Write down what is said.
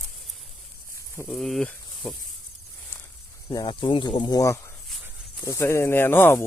เออ หญ้าสูงท่วมหัว ใส่แน่ๆ เนาะ